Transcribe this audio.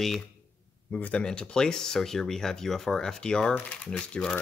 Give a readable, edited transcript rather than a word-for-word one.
Move them into place. So here we have UFR FDR, and just do our